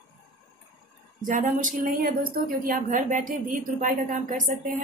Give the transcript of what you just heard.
ज़्यादा मुश्किल नहीं है दोस्तों, क्योंकि आप घर बैठे भी तुरपाई का काम कर सकते हैं।